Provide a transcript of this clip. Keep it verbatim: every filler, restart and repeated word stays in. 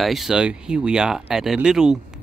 Okay, so here we are at a little